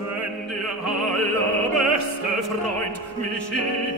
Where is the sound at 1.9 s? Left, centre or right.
Right.